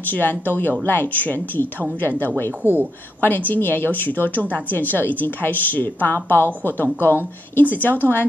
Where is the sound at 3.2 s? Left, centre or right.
Left.